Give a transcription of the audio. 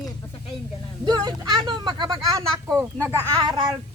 Pasakayin ka na. Doon, ano, makamag-anak ko, nag-aaral.